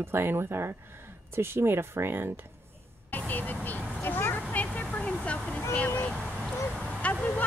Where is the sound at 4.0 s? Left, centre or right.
Left.